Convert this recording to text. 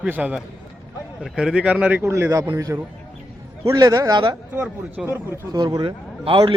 21,000. तर खरेदी करणारे कुठले तर आपण विचारू. कुठले तर दादा? चोरपुरी, चोरपुरी. चोरपूर. आवडली.